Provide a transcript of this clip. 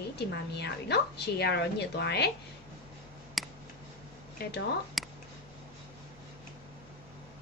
ဒီမှာမြင်ရပြီနော်။ရေကတော့ညစ်သွားတယ်။အဲ့တော့။